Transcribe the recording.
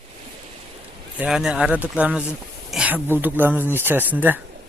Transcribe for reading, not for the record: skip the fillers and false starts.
Yani aradıklarımızın, bulduklarımızın içerisinde.